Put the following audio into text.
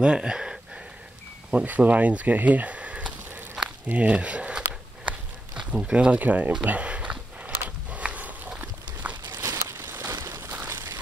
That once the rains get here. Yes, I'm glad I came.